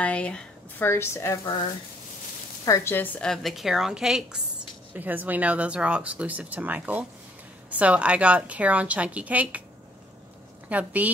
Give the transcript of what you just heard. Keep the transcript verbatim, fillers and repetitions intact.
My first ever purchase of the Caron cakes, because we know those are all exclusive to Michael. So I got Caron Chunky Cake. Now these